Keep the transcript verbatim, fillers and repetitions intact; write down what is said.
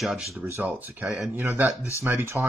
Judge the results, okay? And you know that this may be time.